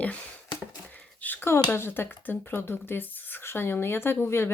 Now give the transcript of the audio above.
Szkoda, że tak ten produkt jest schrzaniony. Ja tak uwielbiam.